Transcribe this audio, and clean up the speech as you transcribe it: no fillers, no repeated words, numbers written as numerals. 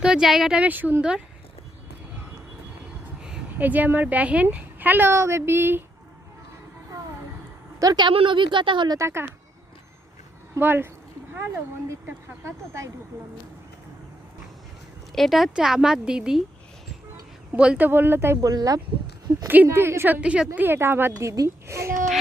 তো জায়গাটা বেশ সুন্দর। এই যে আমার বেহেন। হ্যালো বেবি, তোর কেমন অভিজ্ঞতা হলো তাকা বল। ভালো, মন্দিরটা ফাঁকা তো তাই ঢুকলাম না। এটা হচ্ছে আমার দিদি, বলতে বললো তাই বললাম, কিন্তু সত্যি সত্যি এটা আমার দিদি।